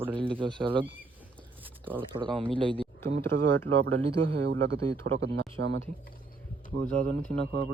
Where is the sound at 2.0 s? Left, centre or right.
Centre.